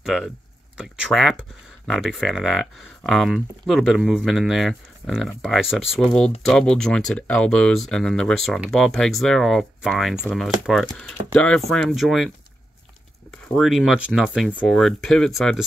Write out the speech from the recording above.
the like trap. Not a big fan of that. A little bit of movement in there, and then a bicep swivel, double jointed elbows, and then the wrists are on the ball pegs. They're all fine for the most part. Diaphragm joint, pretty much nothing forward. Pivot side to